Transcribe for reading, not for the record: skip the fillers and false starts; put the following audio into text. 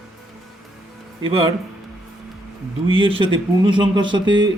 এবার দুইয়ের সাথে, পূর্ণ সংখ্যার সাথে।